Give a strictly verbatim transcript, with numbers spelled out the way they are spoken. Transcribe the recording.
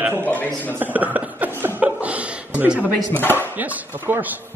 Talk about basements. Please have a basement. Yes, of course.